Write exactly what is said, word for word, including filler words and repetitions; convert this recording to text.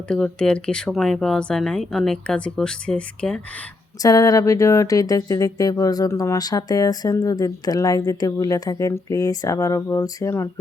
করতে করতে আর কি সময় পাওয়া যায় নাই, অনেক কাজই করছি আজকে। যারা যারা ভিডিওটি দেখতে দেখতে পর্যন্ত আমার সাথে আছেন, যদি লাইক দিতে ভুলে থাকেন প্লিজ আবারও বলছি আমার।